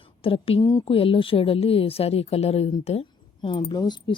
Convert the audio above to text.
ಒಂಥರ pink yellow ಶೇಡಲ್ಲಿ sari colour ಇರುತ್ತೆ. Blouse piece.